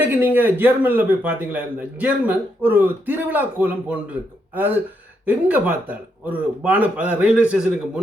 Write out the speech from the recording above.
இன்றைக்கு நீங்கள் ஜெர்மனில் போய் பார்த்தீங்களா இருந்தால் ஜெர்மன் ஒரு திருவிழா கோலம் போன்று இருக்கும். அதாவது எங்கே பார்த்தாலும் ஒரு அதாவது ரயில்வே ஸ்டேஷனுக்கு.